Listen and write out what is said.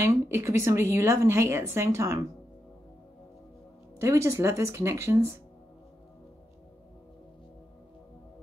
It could be somebody who you love and hate at the same time. Don't we just love those connections?